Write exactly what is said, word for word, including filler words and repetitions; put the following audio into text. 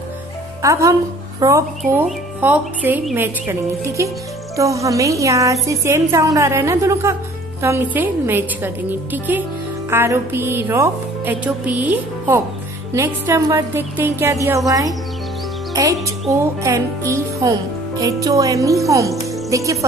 अब हम रोप को हॉप से मैच करेंगे, ठीक है। तो हमें यहाँ से सेम साउंड आ रहा है ना दोनों का, तो हम इसे मैच कर देंगे, ठीक है। R O P rope, H O P E hop. Next हम वर्ड देखते हैं क्या दिया हुआ है, H O M E home, H O M E home. देखिए।